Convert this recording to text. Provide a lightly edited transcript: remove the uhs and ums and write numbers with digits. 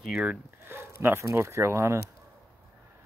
You're not from North Carolina.